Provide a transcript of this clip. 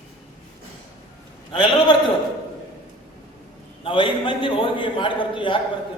ನಾವೆಲ್ಲರೂ ಬರ್ತೀವಿ. ನಾವು 5 ಮಂದಿ ಹೋಗಿ ಮಾಡಿ ಬರ್ತೀವಿ. ಯಾಕೆ ಬರ್ತೀವಿ?